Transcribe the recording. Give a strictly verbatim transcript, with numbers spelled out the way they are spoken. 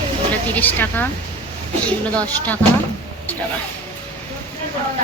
এগুলো তিরিশ টাকা, এগুলো দশ টাকা টাকা।